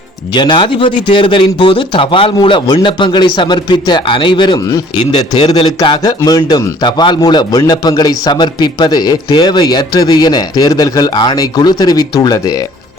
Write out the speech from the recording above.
ஜனாதிபதி தேர்தலின் போது தபால் மூல விண்ணப்பங்களை சமர்ப்பித்த அனைவரும் இந்த தேர்தலுக்காக மீண்டும் தபால் மூல விண்ணப்பங்களை சமர்ப்பிப்பது தேவையற்றது என தேர்தல்கள் ஆணைக்குழு தெரிவித்துள்ளது.